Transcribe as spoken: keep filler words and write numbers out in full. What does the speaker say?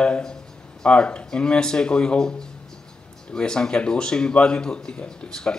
आठ इनमें से कोई हो तो वह संख्या दो से विभाजित होती है, तो इसका।